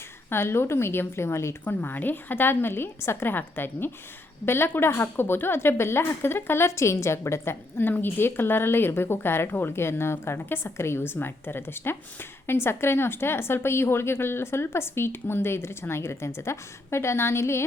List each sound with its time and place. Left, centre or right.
0.3 s speech: left
1.6 s speech: left